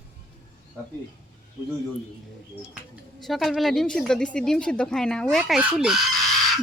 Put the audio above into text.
সকালবেলা ডিম সিদ্ধ দিছি, ডিম সিদ্ধ খায় না, ও একাই ফুলে।